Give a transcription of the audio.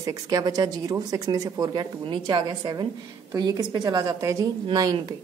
6, क्या बचा 0, 6 में से 4 गया 2, नीचे आ गया 7, तो ये किस पे चला जाता है जी 9 पे।